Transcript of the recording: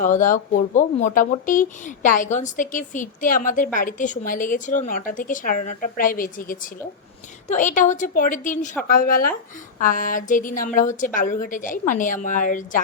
খাওয়া দাওয়া করবো। মোটামুটি রায়গঞ্জ থেকে ফিরতে আমাদের বাড়িতে সময় লেগেছিলো 9টা থেকে 9:30 প্রায় বেজে গেছিলো। তো এটা হচ্ছে পরের দিন সকালবেলা, আর যেদিন আমরা হচ্ছে বালুরঘাটে যাই, মানে আমার যা।